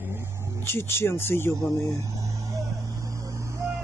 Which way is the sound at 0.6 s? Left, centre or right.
Left.